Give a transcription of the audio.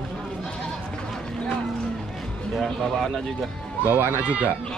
Ya, bawa anak juga. Bawa anak juga.